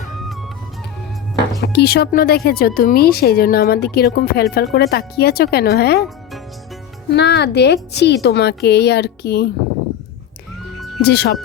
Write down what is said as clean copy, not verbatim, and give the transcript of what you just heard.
কি স্বপ্ন দেখেছো তুমি? সেই জন্য আমার দিকে এরকম ফ্যালফ্যাল করে তাকিয়ে আছো কেন? হ্যাঁ, না দেখছি তোমাকে এই আর কি, যে স্বপ্ন।